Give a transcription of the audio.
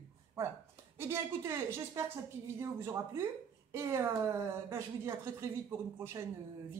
Voilà. Eh bien, écoutez, j'espère que cette petite vidéo vous aura plu. Et je vous dis à très très vite pour une prochaine vidéo.